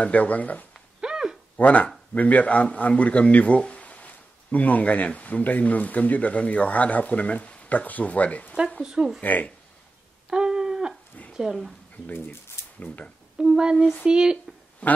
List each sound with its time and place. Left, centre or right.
0.0 s speech: left
1.0 s a sound: centre
1.6 s a man's voice: left
8.8 s speech: centre
9.2 s speech: left
10.3 s a sound: centre
11.3 s speech: centre
12.7 s speech: left
13.4 s speech: centre
14.8 s a man's voice: left